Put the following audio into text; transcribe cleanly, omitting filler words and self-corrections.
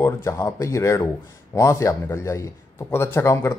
और जहाँ पे ये रेड हो वहाँ से आप निकल जाइए, तो बहुत अच्छा काम करता।